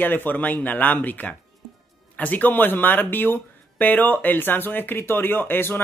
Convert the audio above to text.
De forma inalámbrica. Así como Smart View, pero el Samsung Escritorio es una